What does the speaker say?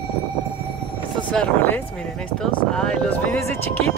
Estos árboles, miren estos. Ay, los vi desde chiquita.